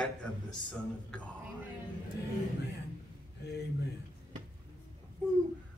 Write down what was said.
Of the Son of God. Amen. Amen. Woo.